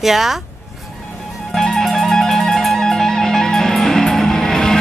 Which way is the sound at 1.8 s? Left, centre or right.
Centre.